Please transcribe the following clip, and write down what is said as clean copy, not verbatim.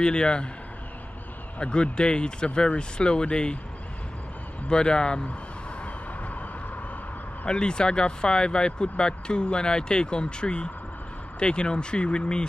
Really a good day. It's a very slow day, but at least I got 5. I put back 2 and I take home 3. Taking home 3 with me.